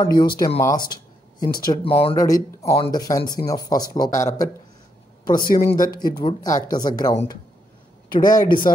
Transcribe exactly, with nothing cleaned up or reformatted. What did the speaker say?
Used a mast, instead mounted it on the fencing of first floor parapet, presuming that it would act as a ground. Today I decided.